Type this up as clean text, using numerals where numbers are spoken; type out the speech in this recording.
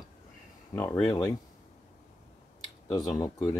Not really. Doesn't look good.